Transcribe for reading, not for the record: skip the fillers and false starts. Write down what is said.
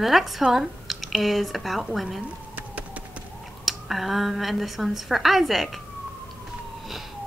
The next poem is about women, and this one's for Isaac.